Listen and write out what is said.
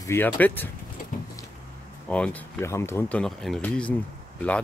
Querbett. Und wir haben drunter noch ein riesen Blatt.